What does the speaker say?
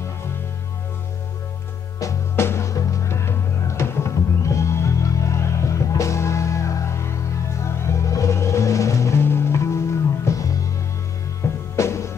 (no speech)